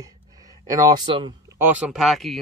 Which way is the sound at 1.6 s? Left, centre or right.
Centre.